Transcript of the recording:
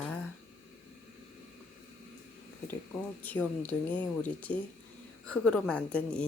그리고 귀염둥이 우리 집 흙으로 만든.